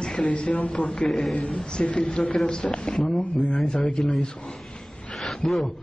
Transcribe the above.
Que le hicieron porque se filtró que era usted. No, nadie sabe quién la hizo. Digo,